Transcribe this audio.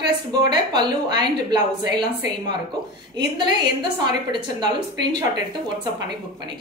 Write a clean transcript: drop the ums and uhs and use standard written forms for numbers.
Border, pallu and blouse எல்லாம் சேமா இருக்கும். இதுல எந்த சாரி பிடிச்சிருந்தாலும் ஸ்கிரீன்ஷாட் எடுத்து வாட்ஸ்அப் பண்ணி புக் பண்ணிக்கலாம்.